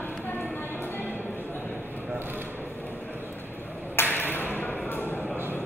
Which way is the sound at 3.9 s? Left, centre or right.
Left.